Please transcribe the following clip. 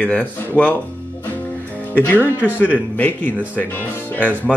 This? Well, if you're interested in making the signals as much